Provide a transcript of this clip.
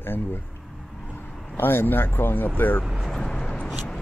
End with. I am not crawling up there.